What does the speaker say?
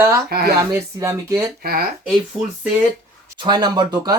কিয়ামের সিরামিকের এই full set 6 নম্বর দোকান।